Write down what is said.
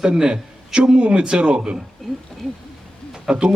Остальне. Чому ми це робимо? А тому.